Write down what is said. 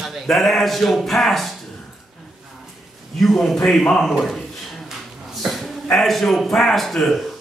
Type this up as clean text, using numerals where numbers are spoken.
That as your pastor, you gonna pay my mortgage. As your pastor,